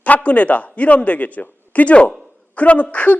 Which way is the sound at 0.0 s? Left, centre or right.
Left.